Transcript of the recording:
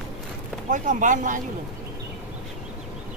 Kowe tambahan mlayu lho.